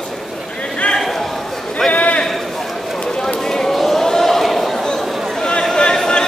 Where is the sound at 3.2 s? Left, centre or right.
Centre.